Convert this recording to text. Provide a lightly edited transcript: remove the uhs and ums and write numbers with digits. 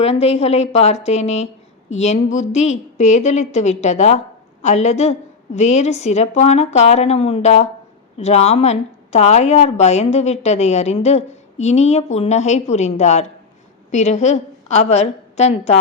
குழந்தைகளை பார்த்தேனே, என் புத்தி பேதலித்து விட்டதா? அல்லது வேறு சிறப்பான காரணம் உண்டா? ராமன் தாயார் பயந்து விட்டதை அறிந்து இனிய புன்னகை புரிந்தார். பிறகு அவர் தன்